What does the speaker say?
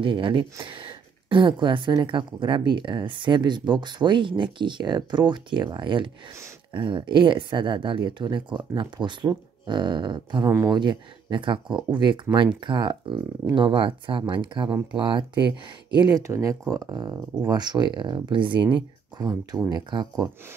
Jeli, koja sve nekako grabi sebi zbog svojih nekih prohtjeva, jeli. E sada, da li je to neko na poslu, pa vam ovdje nekako uvijek manjka novaca, manjka vam plate, ili je to neko u vašoj blizini ko vam tu nekako